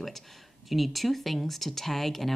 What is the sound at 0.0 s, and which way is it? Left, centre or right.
Speech, centre.